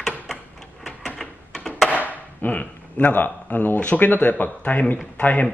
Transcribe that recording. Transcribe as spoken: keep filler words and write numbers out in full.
うん。なんか、あの、初見だとやっぱ大変、大変。